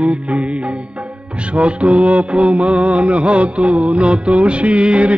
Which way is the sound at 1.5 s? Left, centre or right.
Right.